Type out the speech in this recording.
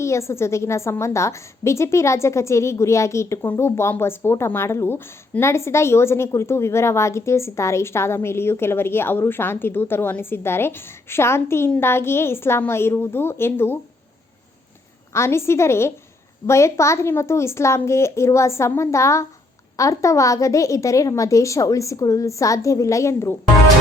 ಜೊತೆಗಿನ ಸಂಬಂಧ, ಬಿಜೆಪಿ ರಾಜ್ಯ ಕಚೇರಿ ಗುರಿಯಾಗಿ ಇಟ್ಟುಕೊಂಡು ಬಾಂಬ್ ಸ್ಫೋಟ ಮಾಡಲು ನಡೆಸಿದ ಯೋಜನೆ ಕುರಿತು ವಿವರವಾಗಿ ತಿಳಿಸಿದ್ದಾರೆ. ಇಷ್ಟಾದ ಮೇಲೆಯೂ ಕೆಲವರಿಗೆ ಅವರು ಶಾಂತಿ ದೂತರು ಅನಿಸಿದರೆ, ಶಾಂತಿಯಿಂದಾಗಿಯೇ ಇಸ್ಲಾಂ ಇರುವುದು ಎಂದು ಅನಿಸಿದರೆ, ಭಯೋತ್ಪಾದನೆ ಮತ್ತು ಇಸ್ಲಾಂಗೆ ಇರುವ ಸಂಬಂಧ ಅರ್ಥವಾಗದೇ ಇದ್ದರೆ ನಮ್ಮ ದೇಶ ಉಳಿಸಿಕೊಳ್ಳಲು ಸಾಧ್ಯವಿಲ್ಲ ಎಂದರು.